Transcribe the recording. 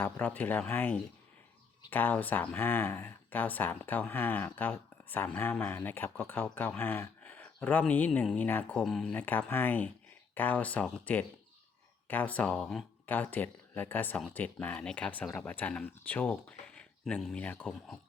ครับรอบที่แล้วให้ 935 93 95 935 มานะครับ ก็เข้า 95 รอบนี้ 1 มีนาคมนะครับให้ 927 92 97 และก็ 27 มานะครับสำหรับอาจารย์นำโชค 1 มีนาคม